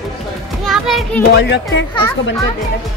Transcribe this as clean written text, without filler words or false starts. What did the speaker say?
यहाँ पे बॉल रखते हैं, उसको बंद कर देते हैं।